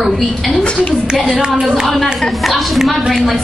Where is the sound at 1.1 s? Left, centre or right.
Centre.